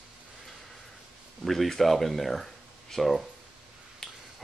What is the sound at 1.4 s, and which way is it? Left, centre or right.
Speech, centre.